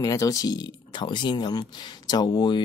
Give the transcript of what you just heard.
面咧就好似頭先咁，就會。